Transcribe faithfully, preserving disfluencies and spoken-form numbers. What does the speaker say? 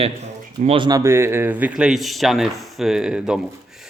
Można by wykleić ściany w domu.